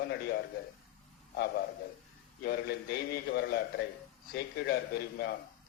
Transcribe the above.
சிவனடியார்கள் ஆவார்கள். இவர்களின் தெய்வீக வரலாற்றை சேக்கிழார் பெருமான்.